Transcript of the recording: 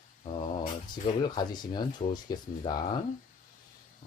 직업을 가지시면 좋으시겠습니다.